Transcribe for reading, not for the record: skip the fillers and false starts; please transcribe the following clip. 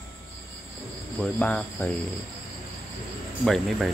Với 3,77.